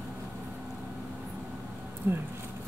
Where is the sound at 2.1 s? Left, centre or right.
Right.